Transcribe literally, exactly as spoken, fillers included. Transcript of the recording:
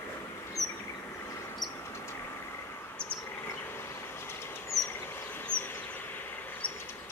(no speech)